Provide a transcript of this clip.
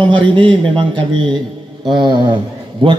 Hari ini memang kami buat.